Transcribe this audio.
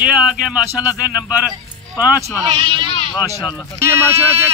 ये आ गया माशाल्लाह से नंबर 5 वाला बकरा जी माशाल्लाह। ये माशाल्लाह से।